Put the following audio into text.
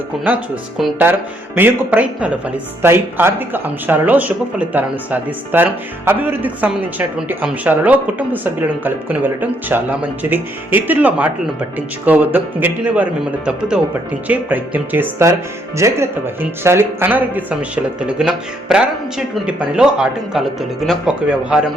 లేకుండా చూసుకుంటారు. మీ యొక్క ప్రయత్నాలు ఫలిస్తాయి. ఆర్థిక అంశాలలో శుభ ఫలితాలను సాధిస్తారు. అభివృద్ధికి సంబంధించినటువంటి అంశాలలో కుటుంబ సభ్యులను కలుపుకుని వెళ్ళటం చాలా మంచిది. ఇతరుల మాటలను పట్టించుకోవద్దు. గట్టిన వారు మిమ్మల్ని తప్పుదోవ పట్టించే ప్రయత్నం చేస్తారు. జాగ్రత్త వహించాలి. అనారోగ్య సమస్యలు తొలగున. ప్రారంభించేటువంటి పనిలో ఆటంకాలు తొలగిన. ఒక వ్యవహారం.